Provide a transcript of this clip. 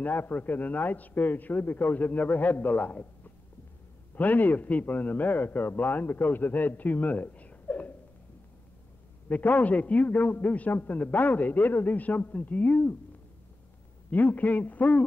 In Africa tonight spiritually because they've never had the light. Plenty of people in America are blind because they've had too much. Because if you don't do something about it, it'll do something to you. You can't fool.